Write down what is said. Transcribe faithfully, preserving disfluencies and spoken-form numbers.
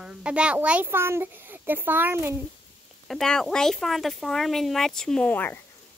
About life on the farm and about life on the farm and much more.